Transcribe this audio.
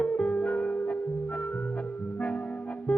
(no speech)